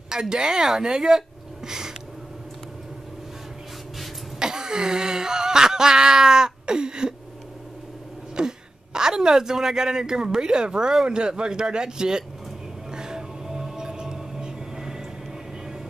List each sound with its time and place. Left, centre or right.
0.1 s speech: right
4.4 s a sound: right
8.4 s speech: right
12.9 s music: right